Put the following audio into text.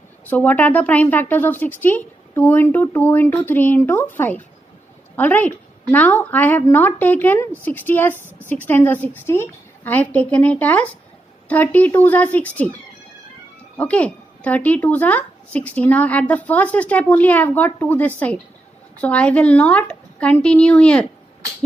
So what are the prime factors of 60? 2 into 2 into 3 into 5. Alright. Now I have not taken 60 as 6 tens are 60. I have taken it as 32s are 60. Okay, 32s are 60. Now at the first step only I have got 2 this side. So I will not continue here.